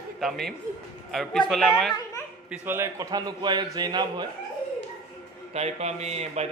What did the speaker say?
তামিম। আৰু পিছফালে আমাৰ পিছফালে কথা নোকোৱা জৈনাব হয়, তাইৰ পৰা আমি বাইদেউ।